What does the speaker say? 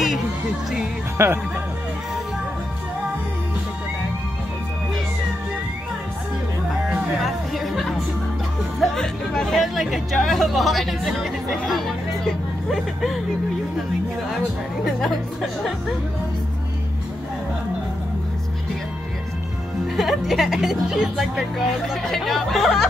She has like a jar of olives. I was writing the notes. Yeah, and she's like the ghost. I know.